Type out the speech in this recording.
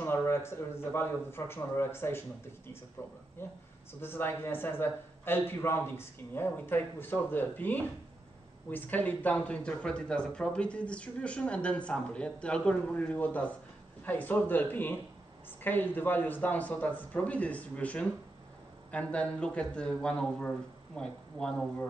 The value of the fractional relaxation of the hitting set problem. Yeah. So this is like in a sense the LP rounding scheme. Yeah. We solve the LP, we scale it down to interpret it as a probability distribution, and then sample. Yeah. The algorithm really what does? Hey, solve the LP, scale the values down so that's the probability distribution, and then look at the 1 over like 1 over.